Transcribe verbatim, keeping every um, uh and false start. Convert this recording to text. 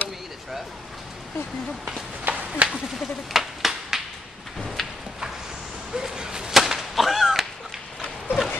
Me either, Trev.